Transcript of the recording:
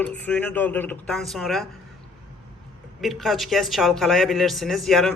Suyunu doldurduktan sonra birkaç kez çalkalayabilirsiniz. Yarım.